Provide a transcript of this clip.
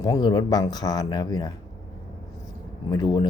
พ่อเงินวัดบางคลานนะครับพี่นะ ไม่รู้เนื้อ